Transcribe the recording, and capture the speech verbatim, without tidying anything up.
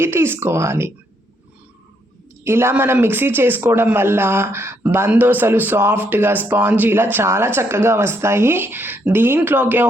తీసుకోవాలి. ఇలా మనం మిక్సీ చేసుకోవడం వల్ల బందోసలు సాఫ్ట్గా, స్పాంజీలా చాలా చక్కగా వస్తాయి. దీంట్లోకి.